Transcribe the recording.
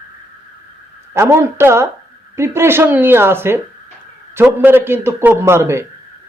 এমনটা প্রিপারেশন নিয়ে আছে, ঝোপ মেরে কিন্তু কোপ মারবে।